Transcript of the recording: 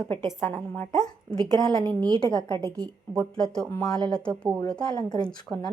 పెట్టేస్తాను అనమాట. విగ్రహాలన్నీ నీట్గా కడిగి బొట్లతో, మాలలతో, పువ్వులతో అలంకరించుకున్నాను.